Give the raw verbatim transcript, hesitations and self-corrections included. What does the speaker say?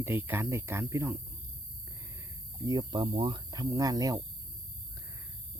ได้การได้การพี่น้อง เหยื่อปลาหมอทำงานแล้ว